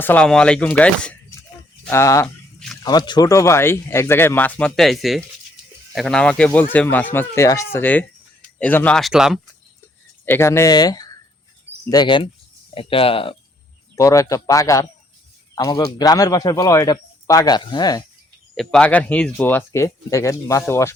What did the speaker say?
আসসালামু আলাইকুম গাইস। আমার ছোট ভাই এক জায়গায় মাছ মারতে আইছে, এখন আমাকে বলছে মাছ মারতে আসছে, এজন্য আসলাম। এখানে দেখেন একটা বড় একটা পাগার, আমাকে গ্রামের ভাষায় বলা হয় এটা পাগার। হ্যাঁ, এই পাগার হিঁচবো আজকে। দেখেন মাছে ওয়াশ।